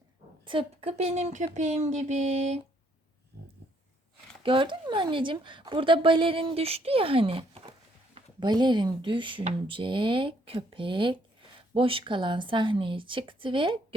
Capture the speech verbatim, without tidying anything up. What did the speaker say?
Tıpkı benim köpeğim gibi. Gördün mü anneciğim? Burada balerin düştü ya hani. Balerin düşünce köpek boş kalan sahneye çıktı ve